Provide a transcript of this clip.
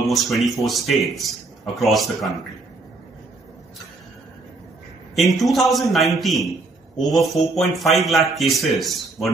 Almost 24 states across the country. In 2019, over 4.5 lakh cases were